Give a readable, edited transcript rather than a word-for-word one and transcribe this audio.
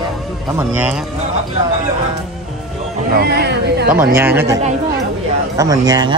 Tấm hình ngang á. Rồi. Tấm hình ngang á chị. Tấm hình ngang á.